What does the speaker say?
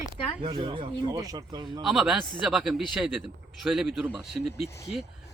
Yarı yarıya attı. İndi. Hava şartlarından Ama ben size bakın bir şey dedim. Şöyle bir durum var. Şimdi bitki